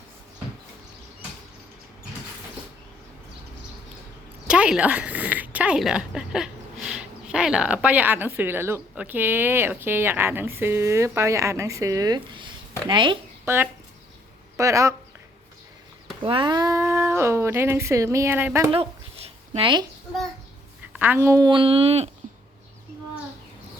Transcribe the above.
ใช่เหรอ ใช่เหรอ ใช่เหรอเปาอยากอ่านหนังสือเหรอลูก โอเค โอเค อยากอ่านหนังสือ เปาอยากอ่านหนังสือ ไหน เปิด เปิดออก ว้าว ในหนังสือมีอะไรบ้างลูก ไหน องุ่น